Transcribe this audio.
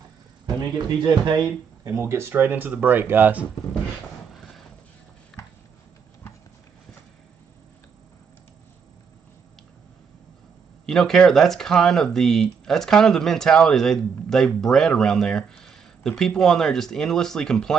Let me get PJ paid, and we'll get straight into the break, guys. You know, Carrot, that's kind of the mentality they've bred around there. The people on there just endlessly complain.